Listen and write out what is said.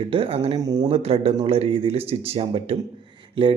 അങ്ങനെ 3 ത്രെഡ് എന്നുള്ള രീതിയിൽ സ്റ്റിച്ച് ചെയ്യാൻ പറ്റും.